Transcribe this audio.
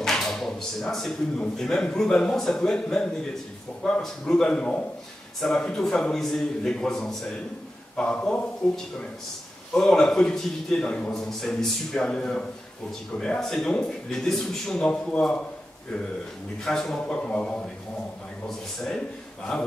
Le rapport du Sénat, c'est que non. Et même globalement, ça peut être même négatif. Pourquoi? Parce que globalement, ça va plutôt favoriser les grosses enseignes par rapport aux petits commerces. Or, la productivité dans les grosses enseignes est supérieure aux petits commerces, et donc les destructions d'emplois ou les créations d'emplois qu'on va avoir dans les grosses enseignes, vont